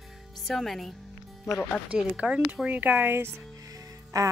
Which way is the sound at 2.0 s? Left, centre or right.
Right.